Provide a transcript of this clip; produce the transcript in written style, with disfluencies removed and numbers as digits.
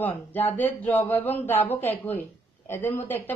যাদের দ্রব এবং দ্রাবক একই, এদের মধ্যে একটা।